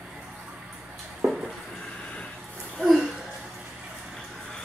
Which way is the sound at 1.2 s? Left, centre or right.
Right.